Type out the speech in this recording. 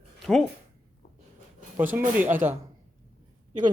어? 버섯머리 아니다. 이건.